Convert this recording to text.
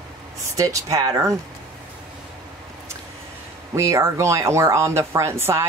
Stitch pattern. We're on the front side.